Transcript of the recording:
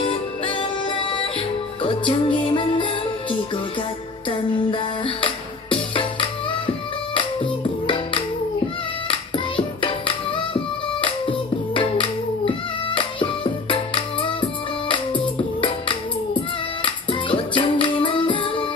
꽃향기만 남기고 갔단다. 꽃향기만.